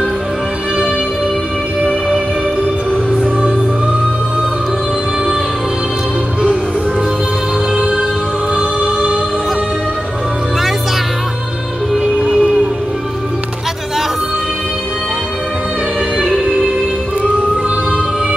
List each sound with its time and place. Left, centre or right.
7.7 s music: right
12.0 s music: centre